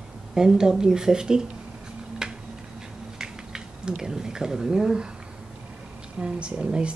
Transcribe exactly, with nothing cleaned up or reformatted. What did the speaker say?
N W fifty. Again, let me cover the mirror. And see a nice